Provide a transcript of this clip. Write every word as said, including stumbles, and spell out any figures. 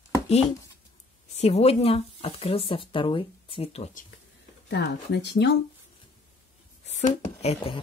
И сегодня открылся второй цветочек. Так, начнем с этой.